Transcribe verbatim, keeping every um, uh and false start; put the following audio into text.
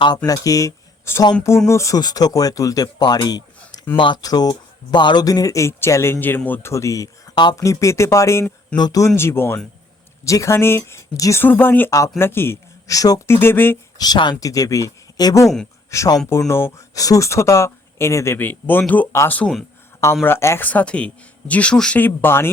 আপনাকে সম্পূর্ণ সুস্থ করে তুলতে পারে। মাত্র বারো দিনের এই চ্যালেঞ্জের মধ্য দিয়ে আপনি পেতে পারেন নতুন জীবন, যেখানে যিশুর বাণী আপনাকে শক্তি দেবে, শান্তি দেবে এবং সম্পূর্ণ সুস্থতা এনে দেবে। বন্ধু, আসুন আমরা একসাথে যিশুর সেই বাণী।